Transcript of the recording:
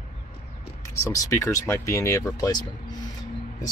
Some speakers might be in need of replacement.